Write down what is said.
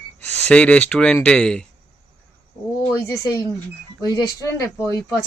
সেই রেস্টুরেন্টে। ও, ওই যে সেই ওই রেস্টুরেন্টে ওই পচা।